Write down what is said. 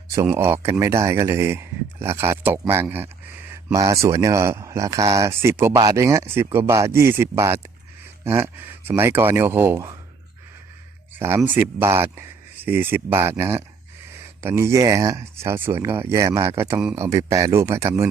ส่งออกกันไม่ได้ก็เลยราคาตกมากฮะ มาสวนเนี่ยราคา10กว่าบาทเองฮะ10กว่าบาท20บาท นะฮะสมัยก่อนเนี่ยโอ้โห30 บาท 40 บาทนะฮะ ตอนนี้แย่ฮะชาวสวนก็แย่มากก็ต้องเอาไปแปรรูปฮะทำนู่น